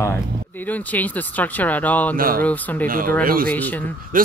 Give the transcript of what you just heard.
They don't change the structure at all on the roofs when they do the renovation.